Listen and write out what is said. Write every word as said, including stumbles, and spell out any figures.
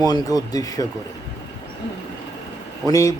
মনকে উদ্দেশ্য করে। উনি।